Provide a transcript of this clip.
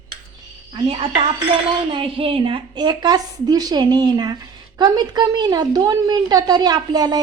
आणि आता आपल्याला आहे ना हे ना एकाच दिशेने ना कमीत कमी ना 2 मिनटं तरी आपल्याला.